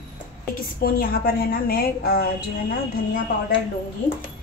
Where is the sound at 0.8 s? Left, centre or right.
Left.